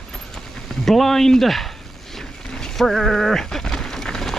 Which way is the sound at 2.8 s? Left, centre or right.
Centre.